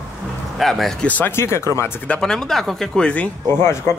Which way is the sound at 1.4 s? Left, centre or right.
Left.